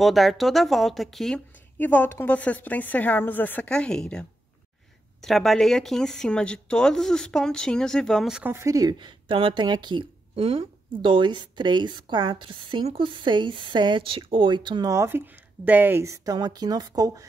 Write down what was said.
Vou dar toda a volta aqui e volto com vocês para encerrarmos essa carreira. Trabalhei aqui em cima de todos os pontinhos e vamos conferir. Então, eu tenho aqui 1, 2, 3, 4, 5, 6, 7, 8, 9, 10. Então, aqui não ficou